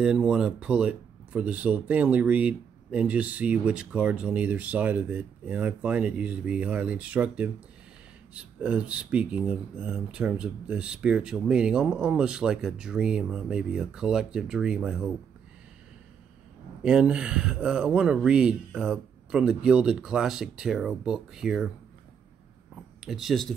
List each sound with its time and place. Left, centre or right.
0.0 s speech: centre
16.8 s speech: centre
23.0 s speech: centre